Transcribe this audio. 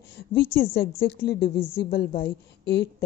Which is exactly divisible by 8,